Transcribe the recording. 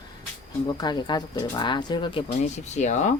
행복하게 가족들과 즐겁게 보내십시오.